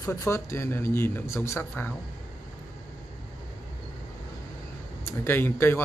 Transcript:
Phớt phớt nên là nhìn nó cũng giống xác pháo. Cây hoa.